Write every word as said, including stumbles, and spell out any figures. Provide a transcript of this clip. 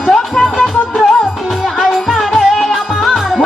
চোখেতে কুদরতি আয়না রে আমার।